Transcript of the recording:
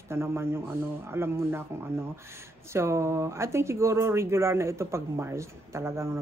Na naman yung ano, alam mo na kung ano. So, I think siguro regular na ito pag March. Talagang.